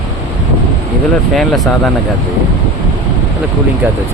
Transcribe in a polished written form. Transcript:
இதில் ஃபேனில் சாதாரண காற்று, இதில் கூலிங் காற்று வச்சு.